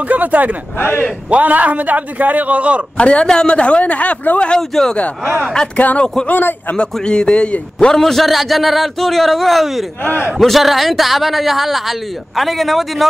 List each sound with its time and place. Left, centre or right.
0.0 s a man's voice: right
0.7 s speech: left
1.3 s a man's voice: right
3.0 s a man's voice: left
4.6 s speech: centre
5.8 s a man's voice: left
6.8 s a man's voice: centre
7.8 s a man's voice: centre